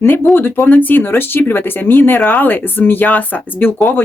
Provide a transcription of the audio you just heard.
Не будуть повноцінно розщіплюватися мінерали з м'яса, з білкової.